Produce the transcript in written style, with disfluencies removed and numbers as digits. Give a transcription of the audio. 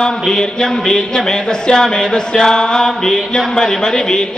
वीर्यं वीर्यमेतस्यामेतस्यां वीर्यं परिपरि।